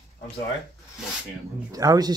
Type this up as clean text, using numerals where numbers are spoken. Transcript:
I'm sorry? No cameras. I was just.